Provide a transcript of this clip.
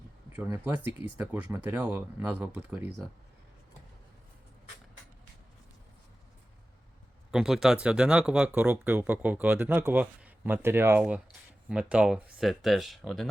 Чорний пластик із такого ж матеріалу, назва плиткоріза. Комплектація одинакова, коробка і упаковка одинакова, матеріал, метал, все теж одинаково.